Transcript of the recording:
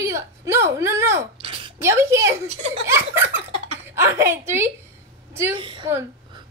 No, no, no. Yeah, we can. All right, 3, 2, 1.